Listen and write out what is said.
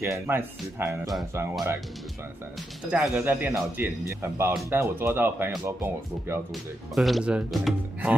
前卖10台呢，赚3万，100个就赚30万。价格在电脑界里面很暴利，但是我周遭的朋友都跟我说不要做这一块，水很深。对，很深。